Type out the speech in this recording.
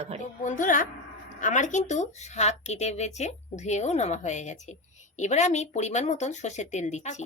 তো বন্ধুরা, আমার কিন্তু শাক কেটে বেছে ধুয়েও নেওয়া হয়ে গেছে। এবারে আমি পরিমাণ মতন সর্ষের তেল দিচ্ছি।